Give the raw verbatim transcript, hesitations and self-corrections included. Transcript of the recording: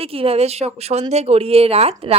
কিভাবে সন্ধে গড়িয়ে রাত।